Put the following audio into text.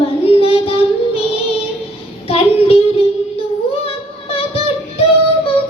വന്നതമ്മേ കണ്ടിരുന്നു അമ്മ തൊട്ടു.